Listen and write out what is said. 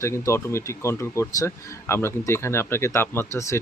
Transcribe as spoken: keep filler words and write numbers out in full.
কিন্তু automatic control করছে। আমরা কিন্তু এখানে আপনাকে তাপমাত্রা সেট।